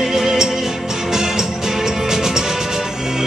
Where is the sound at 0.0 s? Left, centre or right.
Centre.